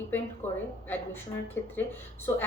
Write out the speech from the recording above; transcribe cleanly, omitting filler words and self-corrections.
Depend করে অ্যাডমিশনের ক্ষেত্রে। সো।